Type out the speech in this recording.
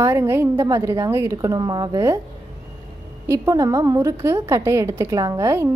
பாருங்கள், இந்த மாதிரி தாங்க இருக்கணும் மாவு. இப்போ நம்ம முறுக்கு கட்டை எடுத்துக்கலாங்க.